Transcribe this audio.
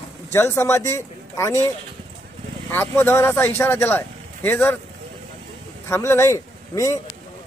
जलसमाधी आणि आत्मदहनाचा इशारा दिला आहे. हे जर थांबलं नाही, मी.